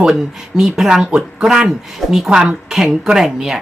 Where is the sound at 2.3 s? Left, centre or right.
Centre.